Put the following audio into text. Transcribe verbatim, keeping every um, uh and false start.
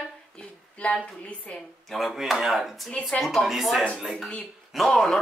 You learn to listen. Yeah, my opinion, yeah, it's, it's Listen, good to comfort, listen. Like sleep. No, not.